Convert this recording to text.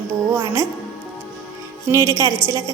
പോവുകയാണ്. ഇനി ഒരു കരച്ചിലൊക്കെ.